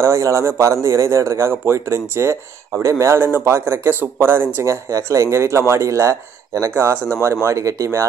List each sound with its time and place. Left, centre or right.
0.0 s speech: right